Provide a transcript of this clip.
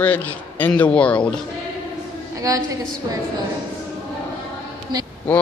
Bridge in the world. I gotta take a square photo.